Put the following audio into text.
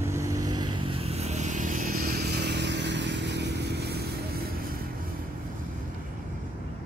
(no speech)